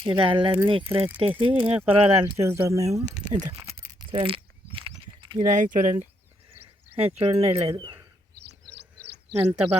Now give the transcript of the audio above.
ఈ రాళ్ళన్నీ ఇక్కడ ఎత్తేసి ఇంకా కుర్రరాళ్ళు చూద్దాం మేము. ఇదో చూడండి, ఈ రాయి చూడండి, చూడనే లేదు ఎంత బాగా.